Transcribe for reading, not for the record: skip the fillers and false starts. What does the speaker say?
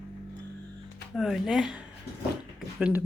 Öyle göründü.